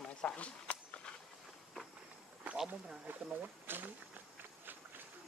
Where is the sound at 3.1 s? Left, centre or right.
Right.